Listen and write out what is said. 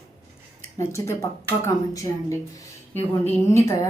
నచ్చితే పక్కా కామెంట్ చేయండి. ఇదిగోండి, ఇన్ని తయారు.